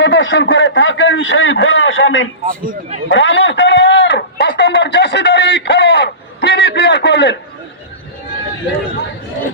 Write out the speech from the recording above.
প্রদর্শন করে থাকেন সেই ঘোড়া স্বামী রামোস খেলোয়াড়, 5 নম্বর জার্সিধারী খেলোয়াড়, তিনি ক্লিয়ার করলেন।